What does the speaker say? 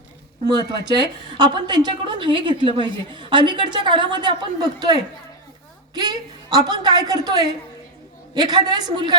महत्वाचे आहे. आपण त्यांच्याकडून हे घेतलं पाहिजे. अलीकडच्या काळामध्ये आपण बघतोय की आपण काय करतोय, एखाद्या वेळेस मुलगा.